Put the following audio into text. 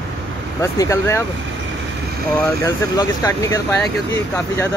बस निकल रहे हैं अब, और घर से ब्लॉग स्टार्ट नहीं कर पाया क्योंकि काफ़ी ज़्यादा।